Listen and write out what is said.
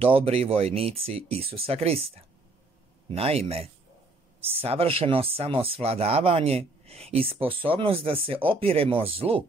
Dobri vojnici Isusa Krista. Naime, savršeno samosvladavanje i sposobnost da se opiremo zlu.